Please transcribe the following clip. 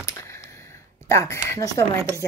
Так, ну что, мои друзья.